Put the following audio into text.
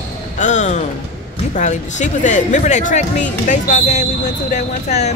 You probably, she was at, remember that track meet and baseball game we went to that one time?